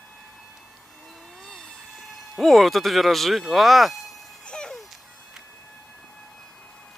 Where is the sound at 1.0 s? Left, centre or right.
Centre.